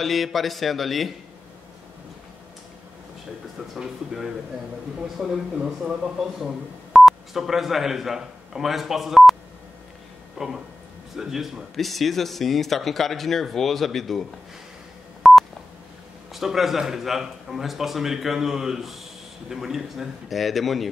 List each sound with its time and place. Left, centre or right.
0.0 s a man's voice: centre
3.7 s speech: centre
6.1 s speech: centre
10.3 s a sound: centre
11.1 s a man's voice: centre
15.2 s telephone dialing: centre
16.3 s a man's voice: centre